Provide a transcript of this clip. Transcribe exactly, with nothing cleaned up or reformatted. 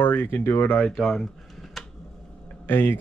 Or you can do what I done and you